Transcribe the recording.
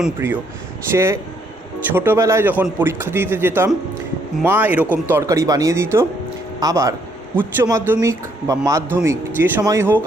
প্রিয়। সে ছোটোবেলায় যখন পরীক্ষা দিতে যেতাম, মা এরকম তরকারি বানিয়ে দিত। আবার উচ্চ মাধ্যমিক বা মাধ্যমিক যে সময় হোক।